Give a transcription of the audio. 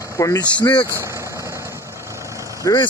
Помічник. Дивись.